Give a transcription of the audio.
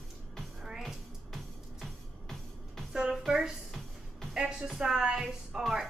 All right. So the first exercise are